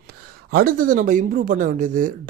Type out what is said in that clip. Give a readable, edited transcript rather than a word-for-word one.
அடுத்தது நம்ம இம்ப்ரூவ் பண்ண வேண்டியது.